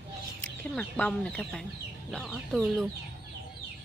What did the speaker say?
Cái mặt bông này các bạn, đỏ tươi luôn.